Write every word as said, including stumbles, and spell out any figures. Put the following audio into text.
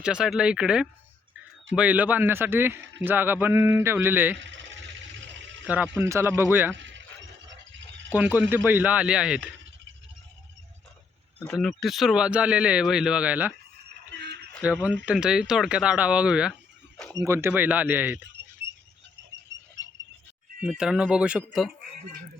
च्या साईडला इकडे बैल बांधण्यासाठी जागा पण ठेवलेली आहे. तर आपण चला बघूया कोणकोणती बैलं आली आहेत. आता नुकतीच सुरुवात झालेली आहे बैल बघायला, तर आपण त्यांचाही थोडक्यात आढावा घेऊया, कोणकोणते बैल आले आहेत. मित्रांनो, बघू शकतो.